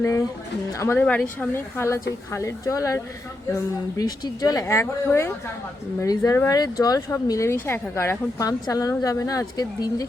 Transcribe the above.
মানে আমাদের বাড়ির সামনেই খাল আছে, ওই খালের জল আর বৃষ্টির জল এক হয়ে রিজার্ভারের জল সব মিলেমিশে একাকার। এখন পাম্প চালানো যাবে না। আজকের দিন যে।